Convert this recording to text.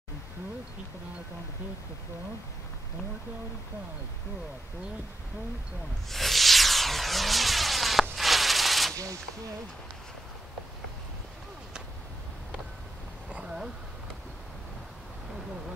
Cool. Keep an eye on the vehicle for him. And we're going in 5, 4, 3, 2, 1. There goes 2. All right.